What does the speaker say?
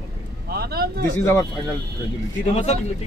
This is our final resolution.